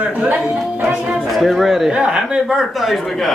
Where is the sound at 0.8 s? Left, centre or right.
Right.